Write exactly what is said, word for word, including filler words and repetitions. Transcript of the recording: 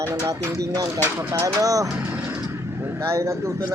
Ano natin din yan kahit papaano. Kung tayo natuto.